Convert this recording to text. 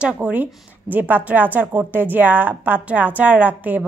করি যে পাত্রে আচার করতে, যে পাত্রে আচার রাখতে।